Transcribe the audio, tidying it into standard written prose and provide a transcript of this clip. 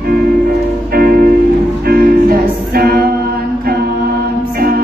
The sun comes.